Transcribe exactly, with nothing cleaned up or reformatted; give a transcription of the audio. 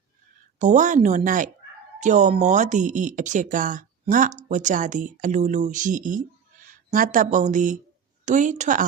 ဘဝနွံ၌ပျော်မောသည်၏အဖြစ်ကားငါဝကြသည်အလိုလိုရိ၏ငါသတ်ပုံသည်သွေးထွက်။